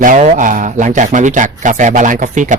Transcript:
แล้วหลังจากมารู้จักกาแฟ Balance Coffee กับ